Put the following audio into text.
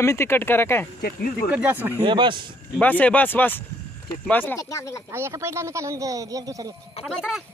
कमी तिखट करा काय. तिखट जास्त. हे बस बस, हे बस बस बस. एका पैटला मी काढून एक दिवसात.